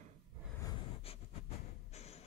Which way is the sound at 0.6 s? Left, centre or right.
Left.